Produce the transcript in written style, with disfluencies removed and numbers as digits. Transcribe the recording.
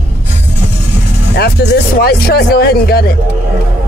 After this white truck, go ahead and gut it.